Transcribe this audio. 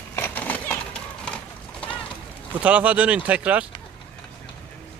Bu tarafa dönün tekrar.